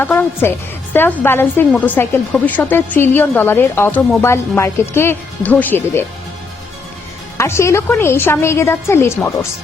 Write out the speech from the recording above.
করা হচ্ছে self balancing motorcycle ভবিষ্যতে ট্রিলিয়ন ডলারের অটোমোবাইল মার্কেটকে ধসিয়ে দেবে। আর সেই লক্ষ্য নিয়েই সামনে এগিয়ে যাচ্ছে লিট মোটরস।